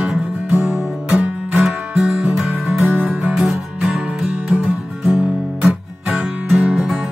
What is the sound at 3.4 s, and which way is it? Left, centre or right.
Music, centre.